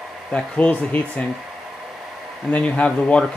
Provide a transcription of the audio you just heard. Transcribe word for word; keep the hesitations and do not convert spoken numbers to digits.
that cools the heatsink, and then you have the water.